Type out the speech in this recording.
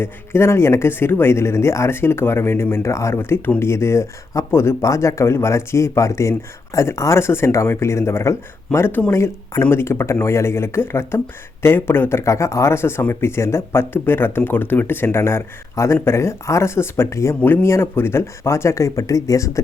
இதனால் எனக்கு சிறு வயதிலிருந்தே அரசியலுக்கு வர வேண்டும் என்ற ஆர்வத்தை தூண்டியது. அப்போது பாஜகவில் வளர்ச்சியை பார்த்தேன். அதில் RSS என்ற அமைப்பில் இருந்தவர்கள் மருத்துவமனையில் அனுமதிக்கப்பட்ட நோயாளிகளுக்கு ரத்தம் தேவைப்படுவதற்காக RSS அமைப்பைச் சேர்ந்த 10 பேர் ரத்தம் கொடுத்துவிட்டு சென்றனர். அதன் பிறகு RSS பற்றிய முழுமையான புரிதல், பாஜகவை பற்றி தேசத்துக்கு.